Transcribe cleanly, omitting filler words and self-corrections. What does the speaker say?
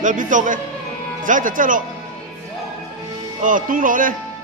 Lal bi tawk e. Zai chat chat rawh. Aw, tung rawh le.